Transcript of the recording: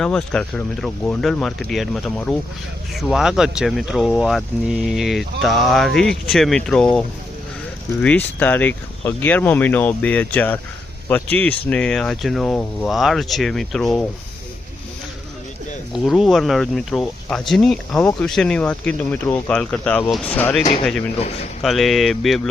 નમસ્કાર ખેડૂત મિત્રો, ગોંડલ માર્કેટ યાર્ડમાં તમારું સ્વાગત છે. મિત્રો, આજની તારીખ છે મિત્રો 20 તારીખ, 11મો મહિનો 2025ને આજનો વાર છે મિત્રો ગુરુવારના રોજ. મિત્રો, આજની આવક વિશેની વાત કરીએ તો મિત્રો, કાલ કરતાં આવક સારી દેખાય છે. મિત્રો, કાલે બે.